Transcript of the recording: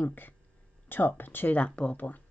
Top to that bauble.